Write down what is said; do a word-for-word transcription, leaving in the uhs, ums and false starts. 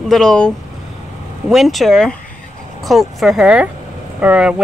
Little winter coat for her, or a